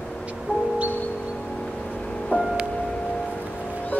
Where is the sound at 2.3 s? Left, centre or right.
Left.